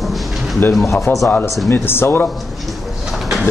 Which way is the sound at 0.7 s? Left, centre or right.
Centre.